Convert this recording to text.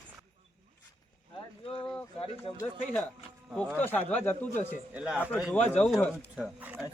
હા, જો કાળી ચૌદસ થઈ છે, કોક તો સાધવા જતું જ હશે. એટલે આપણે જોવા જવું હે. છે.